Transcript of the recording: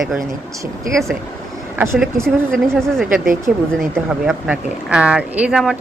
করে নিচ্ছি, ঠিক আছে। আসলে কিছু কিছু জিনিস আছে যেটা দেখে বুঝে নিতে হবে আপনাকে। আর এই জামাটা।